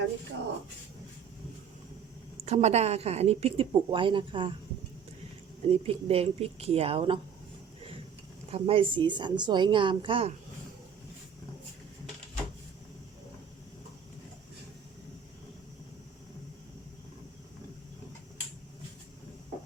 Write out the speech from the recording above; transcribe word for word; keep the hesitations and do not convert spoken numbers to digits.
อันนี้ก็ ธรรมดาค่ะ อันนี้พริกที่ปลูกไว้นะคะ อันนี้พริกแดงพริกเขียวเนาะ ทำให้สีสันสวยงามค่ะ